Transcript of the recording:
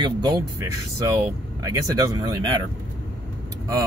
Of goldfish, so I guess it doesn't really matter.